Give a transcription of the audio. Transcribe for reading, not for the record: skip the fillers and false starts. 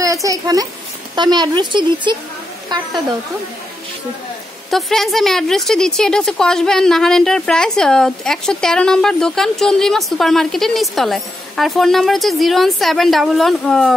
রয়েছে এখানে। তো আমি অ্যাড্রেসটি দিচ্ছি, কার্ডটা দাও তো। তো ফ্রেন্ডস, আমি অ্যাড্রেসটি দিচ্ছি, এটা হচ্ছে কসবা নাহার এন্টারপ্রাইজ, 113 নম্বর দোকান, চন্দ্রিমা সুপার মার্কেটের নিচতলায়। আর ফোন নাম্বার হচ্ছে 01711।